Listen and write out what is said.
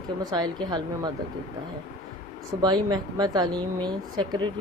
के मसाइल के हल में मदद देता है। सूबाई महकमा तालीम में सेक्रेटरी।